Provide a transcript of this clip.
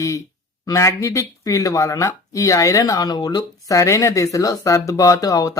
Magnetic field వలన ఈ iron అణువులు సరైన దిశలో సర్దుబాటు అవుతాయి.